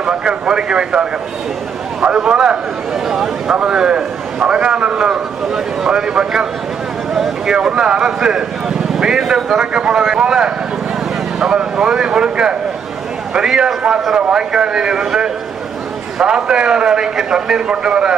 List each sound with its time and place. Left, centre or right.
0.0 s a man's voice: centre
7.1 s speech: centre
7.4 s a man's voice: centre
11.8 s a man's voice: centre